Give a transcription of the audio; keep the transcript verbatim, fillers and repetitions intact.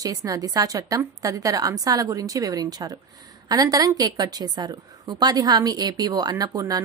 చేసిన దిశా చట్టం తదితర అంశాల గురించి వివరించారు. అనంతరం కేక్ కట్ చేశారు. ఉపాధి హామీ ఏపీఓ అన్నపూర్ణను.